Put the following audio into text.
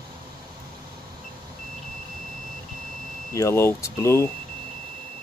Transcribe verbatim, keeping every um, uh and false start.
Yellow to blue.